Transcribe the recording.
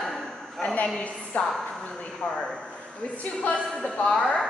And then you stopped really hard. It was too close to the bar.